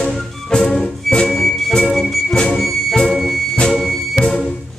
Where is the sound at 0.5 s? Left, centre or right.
Centre.